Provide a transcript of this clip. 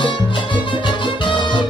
(no speech)